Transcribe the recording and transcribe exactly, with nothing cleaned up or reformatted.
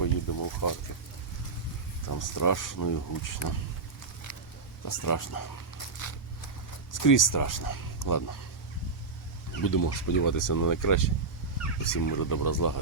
Поїдемо в Харків. Там страшно і гучно. Та страшно. Скрізь страшно. Ладно. Будемо сподіватися на найкраще. Усім миру, добра, злагоди.